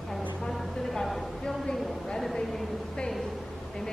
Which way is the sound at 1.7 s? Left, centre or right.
Centre.